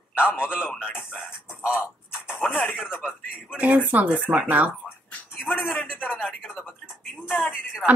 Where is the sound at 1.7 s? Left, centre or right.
Left.